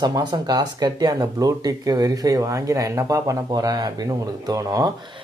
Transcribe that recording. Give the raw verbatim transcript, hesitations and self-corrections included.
மாதம் காசு கட்டி அந்த ப்ளூ டிக்கு வெரிஃபை வாங்கி நான் என்னப்பா பண்ண போகிறேன் அப்படின்னு உங்களுக்கு தோணும்.